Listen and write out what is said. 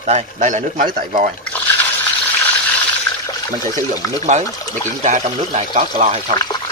Đây là nước mới tại vòi. Mình sẽ sử dụng nước mới để kiểm tra trong nước này có clo hay không.